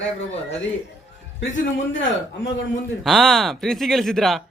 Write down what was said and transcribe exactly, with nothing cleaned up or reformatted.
అది ప్రిన్సి, నువ్వు ముందు, అమ్మ కూడా ముందు. హా, ప్రిన్సి గెలిసిద్దిరా.